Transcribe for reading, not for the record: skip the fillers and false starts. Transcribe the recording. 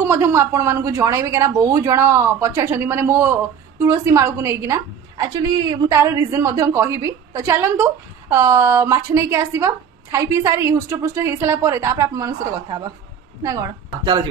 ମଧ୍ୟ ମୁଁ ଆପଣମାନଙ୍କୁ ଜଣେଇବି, କାହିଁକିନା ବହୁତ ଜଣ ପଚାରୁଛନ୍ତି ମାନେ ମୋ ତୁଳସୀ ମାଳକୁ ନେଇକିନା। ଆକ୍ଚୁଆଲି ମୁଁ ତାର ରିଜନ ମଧ୍ୟ କହିବି। ତ ଚାଲନ୍ତୁ, ମାଛ ନେଇକି ଆସିବା, ଖାଇ ପିଇ ସାରି ହୃଷ୍ଟପୃଷ୍ଟ ହେଇସାରିଲା ପରେ ତାପରେ ଆପଣମାନଙ୍କ ସହିତ କଥା ହେବା ନା କ'ଣ? ଚାଲ।